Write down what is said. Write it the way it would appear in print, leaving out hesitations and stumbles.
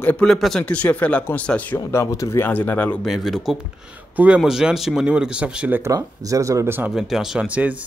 Et pour les personnes qui souhaitent faire la consultation dans votre vie en général ou bien vie de couple, vous pouvez me joindre sur mon numéro qui s'affiche sur l'écran, 00221 76.